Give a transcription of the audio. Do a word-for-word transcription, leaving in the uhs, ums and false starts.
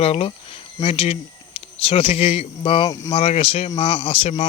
লাগলো। মেয়েটির ছোটো থেকেই বাবা মারা গেছে, মা আছে, মা।